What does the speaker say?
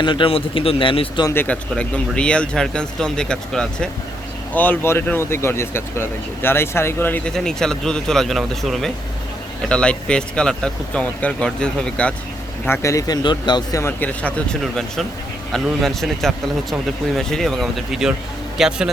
প্যানেলটার মধ্যে কিন্তু nano stone দিয়ে কাজ করা, একদম রিয়েল ঝাড়খান্ড স্টোন দিয়ে কাজ করা আছে। অল বডিটার মধ্যে গর্জিয়াস কাজ করা থাকবে। যারা এই শাড়িগুলো নিতে চান ইনশাআল্লাহ দ্রুত চলে আসবেন আমাদের শোরুমে। এটা লাইট পেস্ট কালারটা খুব চমৎকার গর্জিয়াসভাবে কাজ। ঢাকা এলিফেন্ট রোড গাউসিয়া মার্কেটের সাথে হচ্ছে নূর ম্যানশন, আর নূর ম্যানশনের চারতলা হচ্ছে আমাদের পূর্ণিমা শাড়ি এবং আমাদের ভিডিওর ক্যাপশনে।